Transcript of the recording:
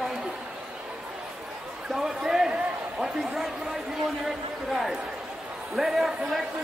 So again, I congratulate you on your efforts today. Let our collective